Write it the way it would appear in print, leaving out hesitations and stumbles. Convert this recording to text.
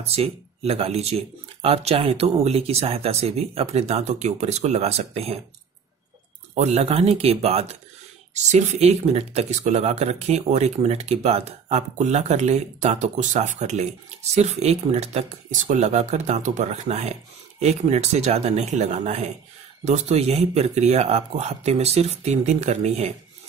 से लगा लीजिए। आप चाहें तो उंगली की सहायता से भी अपने दांतों के ऊपर इसको लगा सकते हैं। और लगाने के बाद सिर्फ 1 मिनट तक इसको लगा कर रखें और 1 मिनट के बाद आप कुल्ला कर ले, दांतों को साफ कर ले। सिर्फ 1 मिनट तक इसको लगाकर दांतों पर रखना है, 1 मिनट से ज़्यादा नहीं लगाना है। दोस्तों, यही प्रक्रिया आपको हफ्ते में सिर्फ 3 दिन करनी है।